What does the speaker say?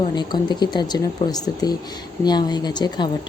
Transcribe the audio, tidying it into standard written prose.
অনেকক্ষণ থেকেই তার জন্য প্রস্তুতি নেওয়া হয়ে গেছে খাবারটা।